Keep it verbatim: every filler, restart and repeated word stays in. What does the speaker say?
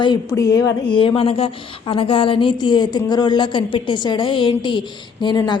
ఇప్పుడు ఏమనగా అనగాలని తింగరోడిలా కనిపెట్టేశాడా ఏంటి? నేను.